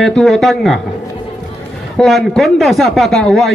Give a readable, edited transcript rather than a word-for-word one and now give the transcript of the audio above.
Tuo tangnga. Lan kondo sapata wai.